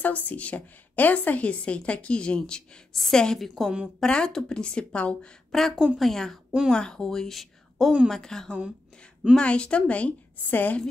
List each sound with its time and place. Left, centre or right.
0.0 s a woman's voice: left; by 3.7 s centre
4.0 s a woman's voice: centre
5.5 s a woman's voice: centre; by 10.8 s left